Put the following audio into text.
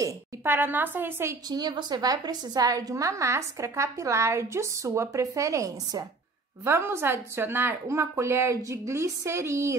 E para a nossa receitinha, você vai precisar de uma máscara capilar de sua preferência. Vamos adicionar uma colher de glicerina.